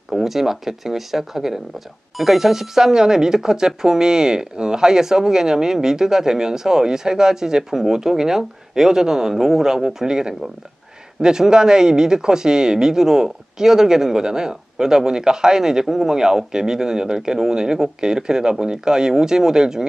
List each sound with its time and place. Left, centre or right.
0.1 s speech: centre